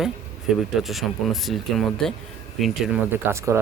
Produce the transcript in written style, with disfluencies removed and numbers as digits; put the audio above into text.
ফেব্রিকটা হচ্ছে সম্পূর্ণ সিল্কের মধ্যে, প্রিন্টের মধ্যে কাজ করা।